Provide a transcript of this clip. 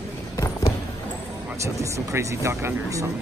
Watch out, there's some crazy duck under or something.